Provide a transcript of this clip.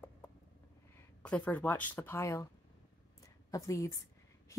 Clifford watched the pile of leaves. He